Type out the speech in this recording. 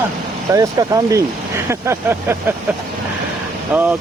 Saya suka kambing.